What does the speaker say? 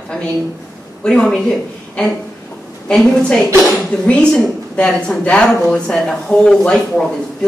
I mean, what do you want me to do? And he would say, the reason that it's undoubtable is that a whole life world is built.